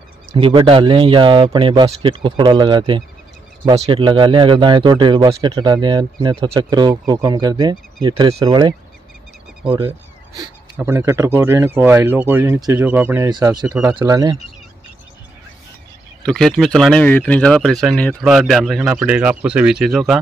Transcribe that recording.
भी बढ़ा लें या अपने बास्केट को थोड़ा लगा दें, बास्केट लगा लें। अगर दाने तोड़ रहे तो बास्केट हटा दें, अन्यथा चक्करों को कम कर दें ये थ्रेसर वाले। और अपने कटर को, ऋण को, आइलों को, इन चीज़ों को अपने हिसाब से थोड़ा चला लें। तो खेत में चलाने में इतनी ज़्यादा परेशानी नहीं है, थोड़ा ध्यान रखना पड़ेगा आपको सभी चीज़ों का।